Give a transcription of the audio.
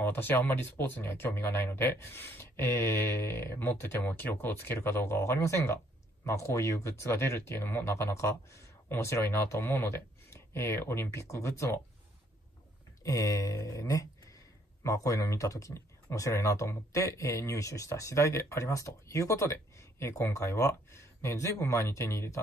私はあんまりスポーツには興味がないので、持ってても記録をつけるかどうかわかりませんが、まあこういうグッズが出るっていうのもなかなか面白いなと思うので、オリンピックグッズも、ね、まあこういうのを見たときに面白いなと思って、入手した次第でありますということで、今回は、ね、ずいぶん前に手に入れた。